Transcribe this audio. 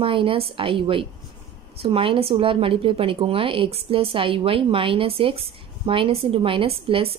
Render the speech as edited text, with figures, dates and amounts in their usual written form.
Minus iy. So minus உள்ளார் multiply பண்ணிக்கோங்க. X plus iy minus x minus into minus plus.